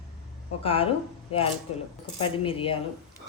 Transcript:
ఒక 6 యాలకులు, ఒక 10 మిరియాలు.